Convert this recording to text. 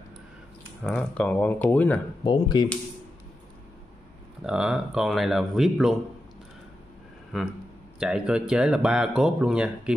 Đó, còn con cuối nè, 4 kim. Đó, con này là VIP luôn. Chạy cơ chế là 3 cốt luôn nha, kim.